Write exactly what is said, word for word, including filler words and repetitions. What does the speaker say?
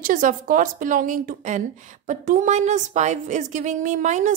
Which is of course belonging to n, but two minus five is giving me minus.